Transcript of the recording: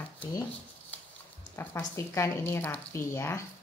Rapi. Kita pastikan ini rapi ya.